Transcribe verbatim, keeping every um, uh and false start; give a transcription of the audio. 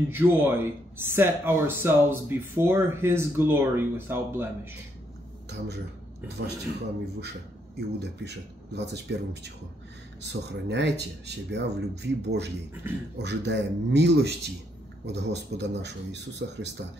Joy set ourselves before his glory without blemish. Там же, два стихами выше, Иуда пишет, двадцать первым стихом. «Сохраняйте себя в любви Божьей, ожидая милости от Господа нашего Иисуса Христа.